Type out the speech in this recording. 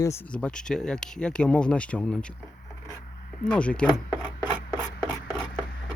Jest, zobaczcie, jak ją można ściągnąć. Nożykiem.